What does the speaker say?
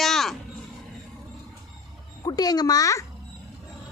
குட்டி எங்கம்மா?